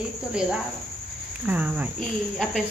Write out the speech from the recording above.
Le daba. Ah, vaya. Y a pesar